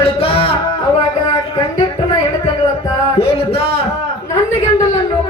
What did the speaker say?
ಬಳಿಕ ಅವಾಗ ಕಂಡಕ್ಟರ್ನ ಹೆಂಡತಿ ಅಂದ್ಳತ್ತ, ಏನಂತ? ನನ್ನ ಗಂಡಲ್ಲ.